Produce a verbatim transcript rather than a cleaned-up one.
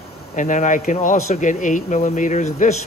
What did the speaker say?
And then I can also get eight millimeters this